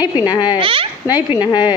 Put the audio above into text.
नहीं पीना है, नहीं पीना है।